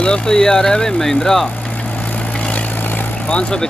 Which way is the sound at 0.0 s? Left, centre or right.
Centre.